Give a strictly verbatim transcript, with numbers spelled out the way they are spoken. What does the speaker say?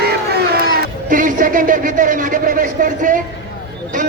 তিরিশ সেকেন্ডের ভিতরে মাঠে প্রবেশ করছে।